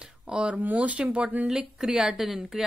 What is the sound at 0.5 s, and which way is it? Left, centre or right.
Speech, right.